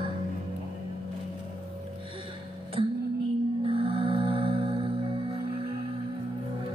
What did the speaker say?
等你。